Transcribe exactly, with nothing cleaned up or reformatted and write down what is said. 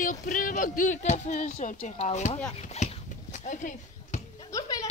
Op prullenbak doe ik even zo tegenhouden. Ja. Ik geef. Doorspelen.